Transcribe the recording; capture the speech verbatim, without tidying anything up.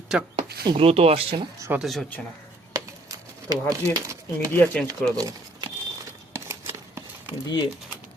ঠিকঠাক গ্রোথও আসছে না, সতেজ হচ্ছে না। তো ভাবছি মিডিয়া চেঞ্জ করে দেবো, দিয়ে।